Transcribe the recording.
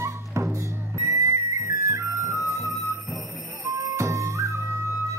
(no speech)